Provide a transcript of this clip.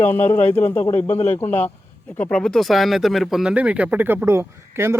ఉన్నారు. రైతులంతా కూడా ఇబ్బంది లేకుండా ఈ యొక్క ప్రభుత్వ సాయాన్ని అయితే మీరు పొందండి. మీకు ఎప్పటికప్పుడు కేంద్ర.